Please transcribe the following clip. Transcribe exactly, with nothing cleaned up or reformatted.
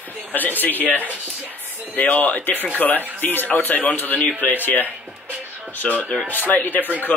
As you can see here, they are a different colour. These outside ones are the new plates here. So they're slightly different colour.